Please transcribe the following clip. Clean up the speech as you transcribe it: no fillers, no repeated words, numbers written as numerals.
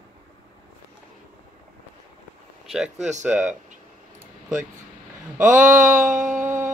Check this out. Click. Oh!